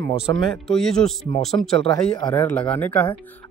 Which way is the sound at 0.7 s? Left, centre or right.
Centre.